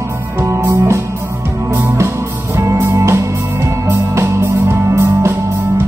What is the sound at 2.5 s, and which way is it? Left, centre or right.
Music, right.